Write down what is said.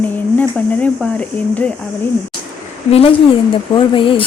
என்ன பண்ணுறேன் பாரு என்று அவளின் விலகி இருந்த போர்வையை.